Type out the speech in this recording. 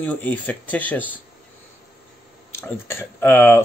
You a fictitious